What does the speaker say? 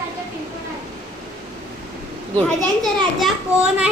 Good. भाज्यांचा राजा कोण आहे?